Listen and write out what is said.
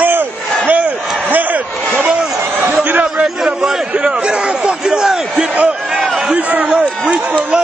Red, red, red. Come on. Get up, Red. Get up, buddy. Get up. Get on fucking leg. Get up. Reach for leg. Reach for leg.